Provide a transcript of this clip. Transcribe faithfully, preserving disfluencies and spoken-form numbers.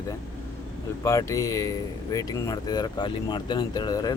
ಇದೆ. ಅಲ್ಲಿ party waiting ಮಾಡ್ತಿದ್ದಾರೆ, ಖಾಲಿ ಮಾಡ್ತೇನೆ ಅಂತ ಹೇಳಿದಾರೆ.